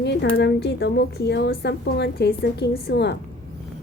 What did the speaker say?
다람쥐 너무 귀여운 쌈뽕한 제이슨 킹 수업.